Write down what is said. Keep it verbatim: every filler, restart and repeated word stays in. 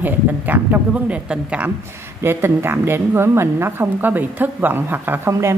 Hệ tình cảm, trong cái vấn đề tình cảm, để tình cảm đến với mình nó không có bị thất vọng hoặc là không đem.